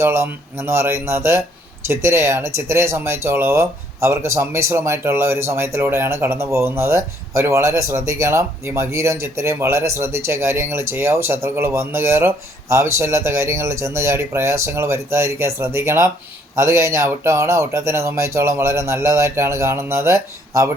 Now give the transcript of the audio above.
എന്ന് പറയുന്നത് ചിത്തിരയാണ്. ചിത്തിരയെ സംബന്ധിച്ചോളവും അവർക്ക് സമ്മിശ്രമായിട്ടുള്ള ഒരു സമയത്തിലൂടെയാണ് കടന്നു പോകുന്നത്. അവർ വളരെ ശ്രദ്ധിക്കണം. ഈ മകീരവും ചിത്തിരയും വളരെ ശ്രദ്ധിച്ച കാര്യങ്ങൾ ചെയ്യാവൂ. ശത്രുക്കൾ വന്നു കയറും. ആവശ്യമില്ലാത്ത കാര്യങ്ങളിൽ ചെന്ന് ചാടി പ്രയാസങ്ങൾ വരുത്താതിരിക്കാൻ ശ്രദ്ധിക്കണം. അത് കഴിഞ്ഞ് അവിട്ടമാണ്. അവിട്ടത്തിനെ സംബന്ധിച്ചോളം വളരെ നല്ലതായിട്ടാണ് കാണുന്നത്.